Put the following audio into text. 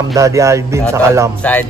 Daddy Alvin sa Kalam. Sa.